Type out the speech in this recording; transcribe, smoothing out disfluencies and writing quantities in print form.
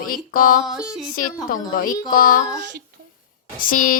있고 시통도 있고.